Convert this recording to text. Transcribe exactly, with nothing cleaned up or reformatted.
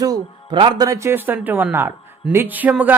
ప్రార్థన చేస్తుంటూ ఉన్నాడు. నిత్యముగా.